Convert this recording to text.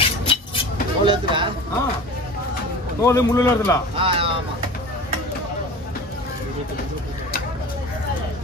தோல் எடுத்துடா. ஆ, தோல் முள்ளுலாம் எடுத்துடலாம். ஆ ஆமாம்.